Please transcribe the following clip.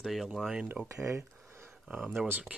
They aligned okay. There was